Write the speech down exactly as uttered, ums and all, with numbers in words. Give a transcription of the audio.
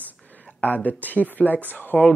Uh, the T-Flex holder.